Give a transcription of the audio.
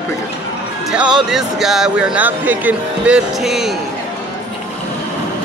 Tell this guy we are not picking 15.